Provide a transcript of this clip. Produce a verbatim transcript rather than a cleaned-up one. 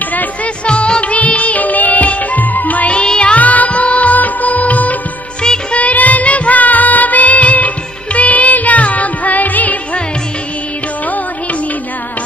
रस सोभीले। मैया मोकू शिखरन भावे, बेला भरी भरी रोहिणी।